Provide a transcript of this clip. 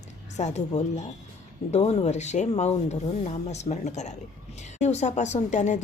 साधू बोलला, 2 वर्षे मौन धरून नामस्मरण करावे. दिवसापासून त्याने.